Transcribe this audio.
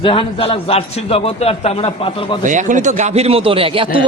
যেখানে চালাক জার্সির জগতে আর চামড়া পাতল কত। এখনই তো গাভীর মতো রেক, এত।